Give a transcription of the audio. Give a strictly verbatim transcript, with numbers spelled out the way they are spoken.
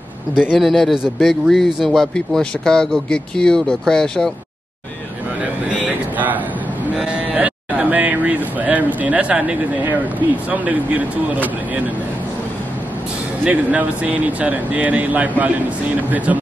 The internet is a big reason why people in Chicago get killed or crash out. Yeah, bro, that Man, that's the main reason for everything. That's how niggas inherit beef. Some niggas get into it over the internet. Niggas never seen each other in dead ain't life, probably ain't seen a picture.